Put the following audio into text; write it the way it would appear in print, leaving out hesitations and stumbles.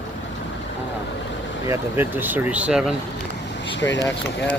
We got the Ventus 37 straight axle gas.